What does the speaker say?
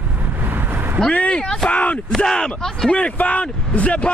We found them! We found the